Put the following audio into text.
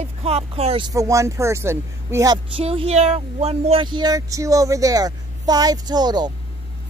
Cop cars for one person. We have two here, one more here, two over there. 5 total.